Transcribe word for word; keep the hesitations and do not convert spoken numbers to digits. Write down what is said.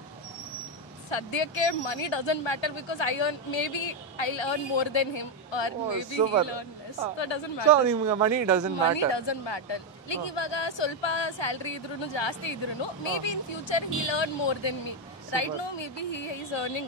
ಸದ್ಯಕ್ಕೆ money doesn't matter because I earn maybe I earn more than him or maybe Super. Earn less, so doesn't matter. So ನಿಮ್ಗೆ money doesn't matter. Money Doesn't matter. Like ಇವಾಗ ಸ್ವಲ್ಪ salary ಇದ್ರು, ಜಾಸ್ತಿ ಇದ್ರು, maybe in future he earn more than me. Right now maybe he is earning.